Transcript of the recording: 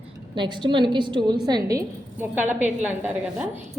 Next మనకి stools అండి, ముక్కాళ్ళ పీటలు అంటారు కదా.